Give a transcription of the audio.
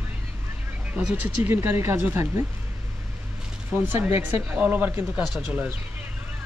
Plus হচ্ছে chicken কারির কাজও থাকবে। Front side, back side all over কিন্তু কাজটা চলে আসবে।